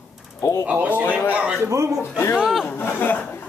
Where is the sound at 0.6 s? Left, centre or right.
Right.